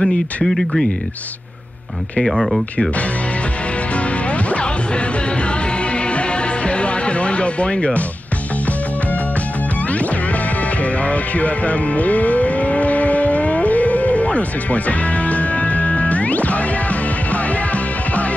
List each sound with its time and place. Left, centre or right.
0.0 s speech: centre
2.1 s speech: centre
3.9 s music: left
5.9 s music: left
10.8 s music: left